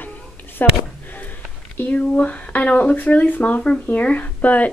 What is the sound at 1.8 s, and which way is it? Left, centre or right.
Speech, left.